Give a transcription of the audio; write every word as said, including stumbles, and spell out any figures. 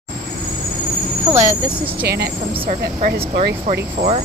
Hello, this is Janet from Servant for His Glory forty-four.